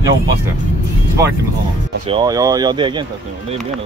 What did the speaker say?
Jag hoppas det. Sparken mot honom. Alltså jag degar inte ens nu. Det är benet.